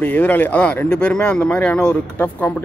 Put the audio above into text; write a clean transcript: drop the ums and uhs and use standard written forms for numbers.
எதிராளி அதான் ரெண்டு பேருமே அந்த மாதிரியான ஒரு டஃப் காம்படிஷன்.